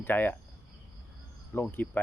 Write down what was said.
ใจอะ ลงคลิปไป